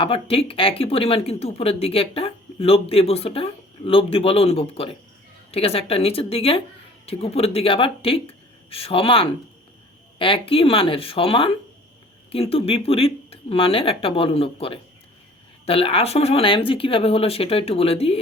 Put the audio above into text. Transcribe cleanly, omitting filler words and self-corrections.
আবার ঠিক একই পরিমাণ কিন্তু উপরের দিকে একটা লব্ধি, বস্তুটা লব্ধি বল অনুভব করে, ঠিক আছে। একটা নিচের দিকে, ঠিক উপরের দিকে আবার ঠিক সমান, একই মানের সমান কিন্তু বিপরীত মানের একটা বল অনুভব করে। তাহলে আর সমান সমান এমজি কীভাবে হলো সেটা একটু বলে দিই।